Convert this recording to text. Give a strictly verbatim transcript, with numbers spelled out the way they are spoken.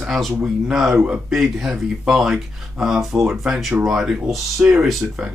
As we know, a big heavy bike uh, for adventure riding or serious adventure.